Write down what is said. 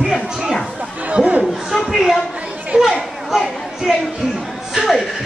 聘请胡淑兵国国前去说。